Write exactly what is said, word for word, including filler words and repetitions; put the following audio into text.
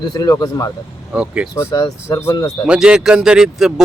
दुसरे लोकच मारतात. ओके. स्वतः सरपंच नसतात. म्हणजे एकंदरीत.